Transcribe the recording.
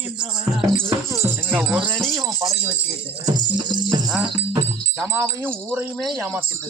இந்த ஒரு அடி இவன் பழகி வச்சுக்கிட்டு ஜமாவையும் ஊரையுமே ஏமாத்திட்டு.